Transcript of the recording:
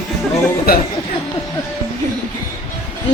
Oo.